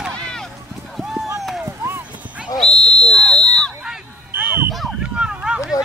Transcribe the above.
Oh, good move, man.